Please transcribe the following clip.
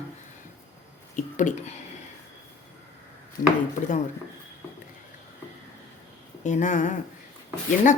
இப்படி இந்த இப்படி தான் வரும். ஏன்னா என்ன?